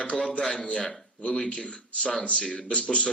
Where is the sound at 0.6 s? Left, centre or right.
Left.